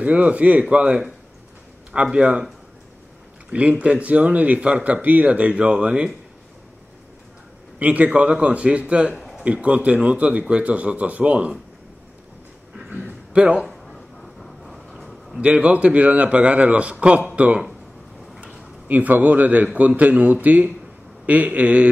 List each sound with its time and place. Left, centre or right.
0.0 s speech: right
2.1 s speech: centre
3.4 s speech: right
7.8 s speech: right
13.3 s speech: right
13.7 s a sound: centre
15.4 s speech: right
18.4 s a sound: right
18.9 s a man's voice: right